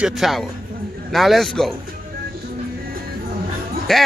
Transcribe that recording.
Tower. Now let's go.